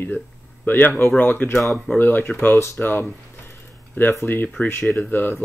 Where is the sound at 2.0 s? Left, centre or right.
Left.